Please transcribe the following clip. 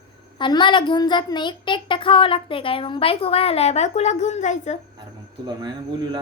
आणि मला घेऊन जात नाही, एकटं एकटं खावं लागतंय काय? मग बायको काय आलाय, बायकोला घेऊन जायचं. अरे मग तुला नाही ना बोलू.